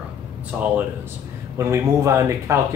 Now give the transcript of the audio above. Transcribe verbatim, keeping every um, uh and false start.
That's all it is. When we move on to calculus,